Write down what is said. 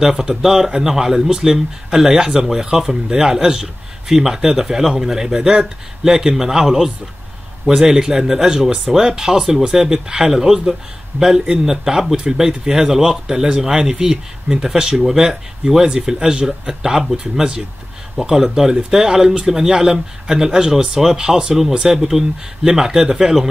أضافت الدار أنه على المسلم ألا يحزن ويخاف من ضياع الأجر فيما اعتاد فعله من العبادات، لكن منعه العذر، وذلك لأن الأجر والثواب حاصل وثابت حال العذر، بل إن التعبد في البيت في هذا الوقت الذي نعاني فيه من تفشي الوباء يوازي في الأجر التعبد في المسجد. وقالت دار الإفتاء: على المسلم أن يعلم أن الأجر والثواب حاصل وثابت لما اعتاد فعله.